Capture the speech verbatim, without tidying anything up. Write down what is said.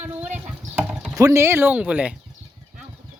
เอาหนูได้สะ พุ่นนี้ลงพุ่นเลย เอา